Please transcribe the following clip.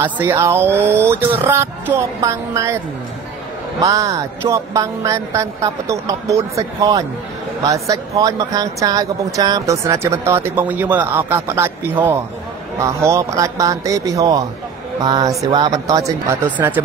អាស៊ីអោទៅរ៉ាត់ជាប់បាំងណែន បាទ ជាប់បាំងណែនតែនតាបន្ទុក14សិចផន បាទ សិចផនមកខាងចាយកំពង់ចាម។ ទស្សនៈជាបន្តតិចបងវិញ មើលឱកាសផ្ដាច់ពីហ បាទ ហផ្ដាច់បានទេពីហ បាទ សេវាបន្តចេញ បាទ ទស្សនៈជា